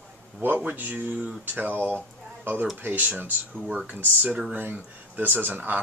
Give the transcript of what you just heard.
What would you tell other patients who were considering this as an option?